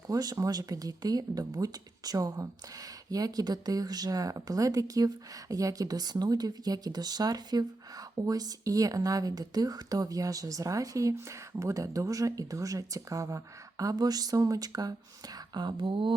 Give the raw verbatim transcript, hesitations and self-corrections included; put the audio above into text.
Також може підійти до будь-чого, як і до тих же пледиків, як і до снудів, як і до шарфів. Ось, і навіть до тих, хто в'яже з рафії, буде дуже і дуже цікава. Або ж сумочка, або